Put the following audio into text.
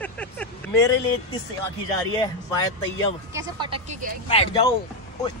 मेरे लिए इतनी सेवा की जा रही है बाय तैयब। कैसे पटक के गया? बैठ जाओ। ओए।